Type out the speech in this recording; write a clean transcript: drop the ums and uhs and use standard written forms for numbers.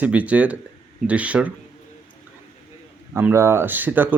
বিচের দৃশ্য। আমরা সীতাকুণ্ড।